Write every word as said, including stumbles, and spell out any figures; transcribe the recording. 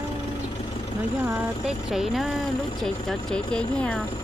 Nó do tết chế nó lúc chế cho chế chế nhau.